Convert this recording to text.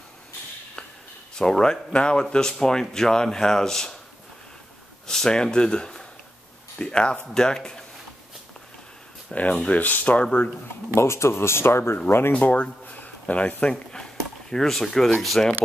So right now at this point, John has sanded the aft deck and the starboard, most of the starboard running board. And I think here's a good example.